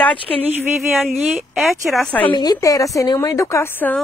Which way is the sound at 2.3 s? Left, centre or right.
Left.